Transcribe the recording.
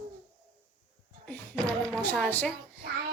নাহলে মশা আসে।